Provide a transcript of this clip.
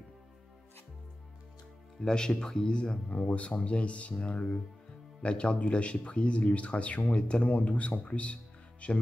Lâcher prise, on ressent bien ici hein, la carte du lâcher prise, l'illustration est tellement douce en plus. J'aime.